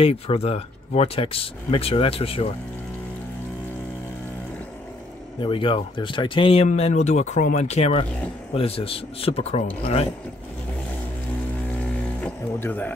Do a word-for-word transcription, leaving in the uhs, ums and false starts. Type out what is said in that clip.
Shape for the Vortex mixer, that's for sure. There we go. There's titanium, and we'll do a chrome on camera. What is this? Super chrome, all right? And we'll do that.